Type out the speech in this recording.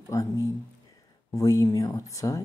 Аминь. Во имя Отца.